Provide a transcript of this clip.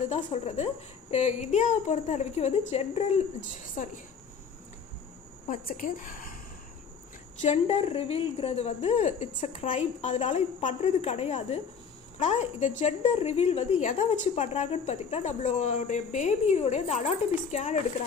அதுதான் சொல்கிறது. இந்தியாவை பொறுத்த அளவுக்கு வந்து general, sorry, one second, gender ரிவீல்ங்கிறது வந்து it's a crime. அதனால பண்ணுறது கிடையாது. ஆனால் இந்த ஜெண்டர் ரிவீல் வந்து எதை வச்சு பண்ணுறாங்கன்னு பார்த்தீங்கன்னா, நம்மளுடைய பேபியோடைய இந்த அனாட்டமி ஸ்கேன் எடுக்கிறாங்க.